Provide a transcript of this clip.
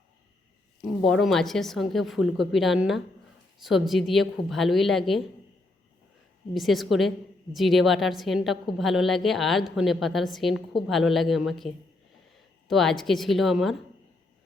বড় মাছের সঙ্গে ফুলকপি রান্না সবজি দিয়ে খুব ভালোই লাগে। বিশেষ করে জিরে বাটার সেন্টটা খুব ভালো লাগে, আর ধনে পাতার সেন্ট খুব ভালো লাগে আমাকে। তো আজকে ছিল আমার।